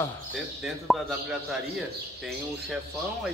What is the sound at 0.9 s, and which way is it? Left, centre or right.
Speech, centre.